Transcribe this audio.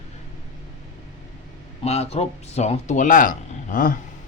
มาครบ 2 ตัวล่างนะ